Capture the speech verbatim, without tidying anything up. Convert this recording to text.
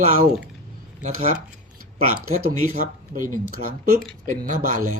เรา นะครับ ปรับแค่ตรงนี้ครับไปหนึ่งครั้งปุ๊บเป็นหน้าบานแล้ว